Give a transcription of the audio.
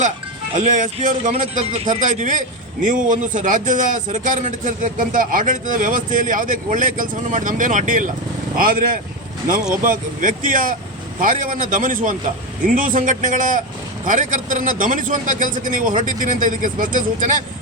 ಅಲ್ಲೇ SP ಅವರು ಗಮನಕ್ಕೆ ತರ್ತಾ ಇದ್ದೀವಿ. ನೀವು ಒಂದು ರಾಜ್ಯದ ಸರ್ಕಾರ ನಡೆಸಿರ್ತಕ್ಕಂಥ ಆಡಳಿತದ ವ್ಯವಸ್ಥೆಯಲ್ಲಿ ಯಾವುದೇ ಒಳ್ಳೆಯ ಕೆಲಸವನ್ನು ಮಾಡಿ ನಮ್ಮದೇನು ಅಡ್ಡಿ ಇಲ್ಲ. ಆದರೆ ನಾವು ಒಬ್ಬ ವ್ಯಕ್ತಿಯ ಕಾರ್ಯವನ್ನು ದಮನಿಸುವಂಥ, ಹಿಂದೂ ಸಂಘಟನೆಗಳ ಕಾರ್ಯಕರ್ತರನ್ನು ದಮನಿಸುವಂಥ ಕೆಲಸಕ್ಕೆ ನೀವು ಹೊರಟಿದ್ದೀರಿ ಅಂತ ಇದಕ್ಕೆ ಸ್ಪಷ್ಟ ಸೂಚನೆ.